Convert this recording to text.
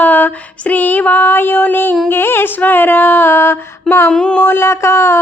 శ్రీవాయులింగేశ్వర మమ్ముల.